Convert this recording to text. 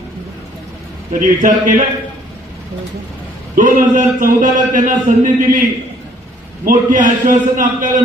कधी विचार केलाय? 2014ला त्यांना संधी दिली, मोठी आश्वासन आपल्याला.